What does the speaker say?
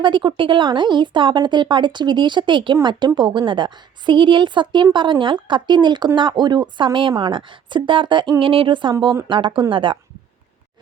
നിരവധി കുട്ടികളാണ് ഈ സ്ഥാപനത്തിൽ പഠിച്ച് വിദേശത്തേക്കും മറ്റും പോകുന്നത്. സീരിയൽ സത്യം പറഞ്ഞാൽ കത്തി നിൽക്കുന്ന ഒരു സമയമാണ് സിദ്ധാർത്ഥ് ഇങ്ങനെയൊരു സംഭവം നടക്കുന്നത്.